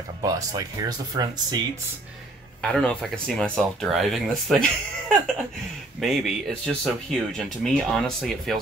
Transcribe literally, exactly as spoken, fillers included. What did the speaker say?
Like a bus. Like, here's the front seats. I don't know if I can see myself driving this thing. Maybe. It's just so huge. And to me, honestly, it feels